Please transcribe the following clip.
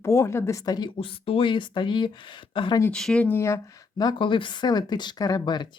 Погляди, старі устої, старі ограничення, да, коли все летить шкереберть.